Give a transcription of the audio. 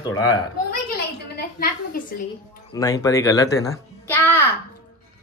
थोड़ा यार। मुंह में खिलाई थी मैंने, नाक में किस ली? नहीं, पर ये गलत है ना। क्या?